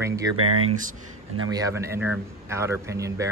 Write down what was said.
Ring gear bearings, and then we have an inner and outer pinion bearing.